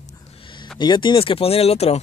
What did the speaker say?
Y ya tienes que poner el otro.